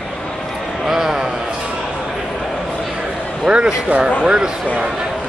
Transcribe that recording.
Where to start? Where to start?